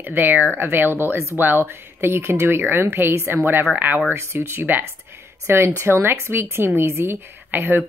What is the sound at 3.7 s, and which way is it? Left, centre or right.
Speech, right.